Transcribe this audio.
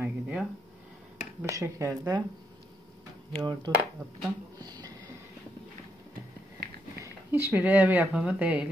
Gidiyor. Bu şekilde yoğurdu attım. Hiçbiri ev yapımı değil.